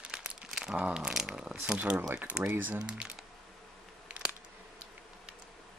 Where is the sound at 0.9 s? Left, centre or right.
Centre.